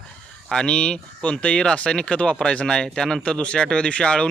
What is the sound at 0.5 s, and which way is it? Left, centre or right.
Speech, left.